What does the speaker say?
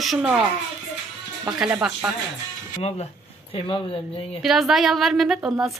Şunu. Bak hele bak bak. Fehmi abla. Fehmi abla yenge. Biraz daha yalvar Mehmet, ondan sonra.